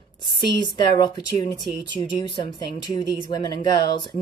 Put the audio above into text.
Seized their opportunity to do something to these women and girls.